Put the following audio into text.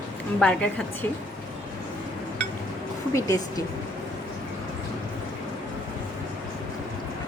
Burger খাচ্ছি, খুবই tasty.